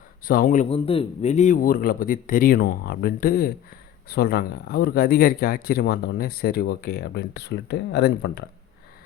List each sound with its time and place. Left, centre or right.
0.3 s speech: left